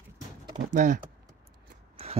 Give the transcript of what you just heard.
Up there.